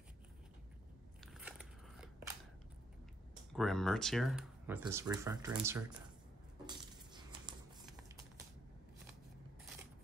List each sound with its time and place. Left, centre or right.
1.2 s biting: centre
3.5 s speech: centre
6.6 s a sound: centre